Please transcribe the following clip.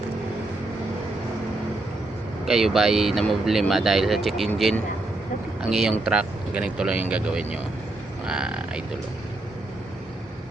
Kayo ba ay namroblema dahil sa check engine ang iyong truck? Ganito lang yung gagawin nyo, mga idol.